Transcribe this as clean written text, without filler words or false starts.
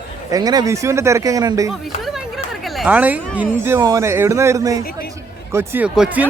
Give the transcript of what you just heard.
എങ്ങനെ വിഷുവിന്റെ തിരക്ക് എങ്ങനെയുണ്ട്? ആണ് ഇന്ത്യ മോനെ. എവിടുന്നാ വരുന്നത്? കൊച്ചി. കൊച്ചി.